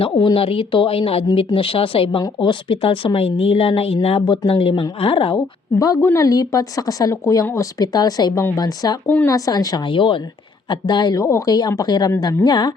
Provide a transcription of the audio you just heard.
Nauna rito ay na-admit na siya sa ibang ospital sa Maynila na inabot ng 5 araw bago nalipat sa kasalukuyang ospital sa ibang bansa kung nasaan siya ngayon. At dahil okay ang pakiramdam niya,